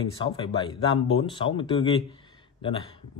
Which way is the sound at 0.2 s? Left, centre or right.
Centre.